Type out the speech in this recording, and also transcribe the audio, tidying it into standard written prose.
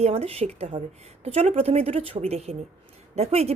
আমাদের শিখতে হবে। তো চলো প্রথমে দুটো ছবি দেখে নিই। দেখো, এই যে।